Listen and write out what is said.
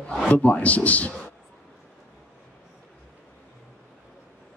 The Biases.